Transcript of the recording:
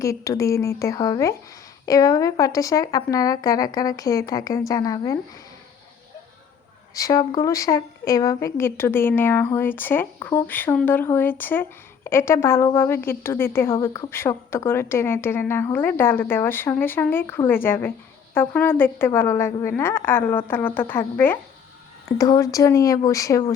গিট্টু দিয়ে নিতে হবে। এভাবে পাটের শাক আপনারা কারা কারা খেয়ে থাকেন জানাবেন। সবগুলো শাক এভাবে গিট্টু দিয়ে নেওয়া হয়েছে, খুব সুন্দর হয়েছে। এটা ভালোভাবে গিট্টু দিতে হবে, খুব শক্ত করে টেনে টেনে, না হলে ডালে দেওয়ার সঙ্গে সঙ্গেই খুলে যাবে, তখন আর দেখতে ভালো লাগবে না, আর লতা লতা থাকবে। ধৈর্য নিয়ে বসে।